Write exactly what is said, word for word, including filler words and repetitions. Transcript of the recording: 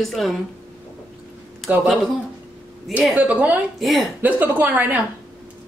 Just um, flip a Go both. coin. Yeah. Flip a coin? Yeah. Let's flip a coin right now.